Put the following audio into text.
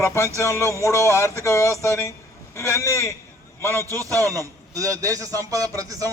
ప్రపంచంలో మూడవ ఆర్థిక వ్యవస్థ అని ఇవన్నీ మనం చూస్తూ ఉన్నాం. దేశ సంపద ప్రతి